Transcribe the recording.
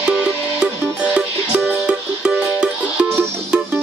(no speech)